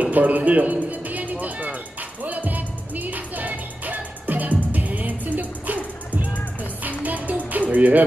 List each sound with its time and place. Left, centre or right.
0.0 s music: right
6.8 s music: right